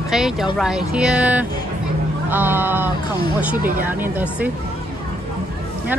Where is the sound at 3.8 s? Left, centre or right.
Centre.